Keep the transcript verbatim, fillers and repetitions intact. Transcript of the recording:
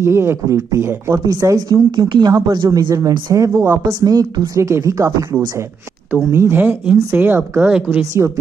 ये एक्यूरेट भी है। और प्रिसाइज क्यों? क्योंकि यहाँ पर जो मेजरमेंट्स है वो आपस में एक दूसरे के भी काफी क्लोज है। तो उम्मीद है इनसे आपका एक्यूरेसी और।